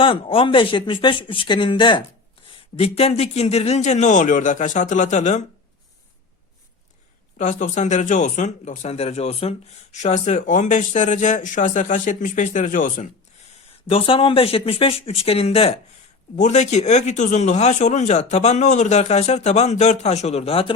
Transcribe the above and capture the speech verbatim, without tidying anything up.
on beş yetmiş beş üçgeninde dikten dik indirilince ne oluyordu arkadaşlar? Hatırlatalım. Burası doksan derece olsun. doksan derece olsun. Şurası on beş derece. Şurası kaç? yetmiş beş derece olsun. doksan on beş yetmiş beş üçgeninde buradaki Öklit uzunluğu h olunca taban ne olurdu arkadaşlar? Taban dört h olurdu. Hatırla.